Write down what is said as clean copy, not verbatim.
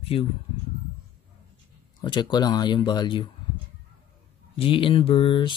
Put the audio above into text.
U. O, check ko lang ha, yung value. G inverse.